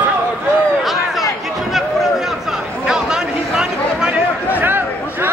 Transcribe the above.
Outside, get your left foot on the outside. Now line, he's lining for the right hand.